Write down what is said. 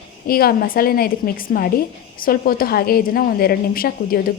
ಈಗ ಆ ಮಸಾಲೆನ ಇದಕ್ಕೆ ಮಿಕ್ಸ್ ಮಾಡಿ ಸ್ವಲ್ಪ ಹೊತ್ತು ಹಾಗೆ ಇದನ್ನು ಒಂದೆರಡು ನಿಮಿಷ ಕುದಿಯೋದಕ್ಕೆ.